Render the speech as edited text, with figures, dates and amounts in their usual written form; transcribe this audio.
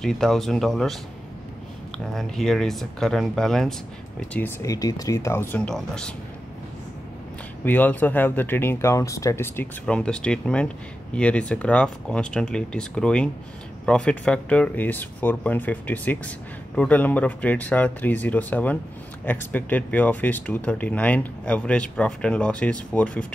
$3,000, and here is the current balance, which is $83,000. We also have the trading account statistics from the statement. Here is a graph, constantly it is growing. Profit factor is 4.56. Total number of trades are 307. Expected payoff is 239. Average profit and loss is 450.